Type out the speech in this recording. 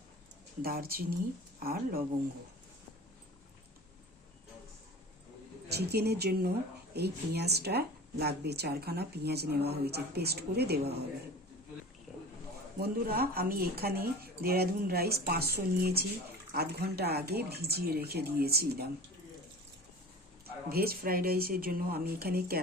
দারচিনি আর লবঙ্গ। চিকেনের জন্য এই পেঁয়াজটা লাগবে, চারখানা পেঁয়াজ নেওয়া হয়েছে, পেস্ট করে দেওয়া হবে। বন্ধুরা, আমি এখানে দেরাদুন রাইস 500 নিয়েছি, আধ ঘন্টা আগে ভিজিয়ে রেখে দিয়েছিলাম। ভেজ ফ্রাইড রাইসের জন্য আমি এখানে।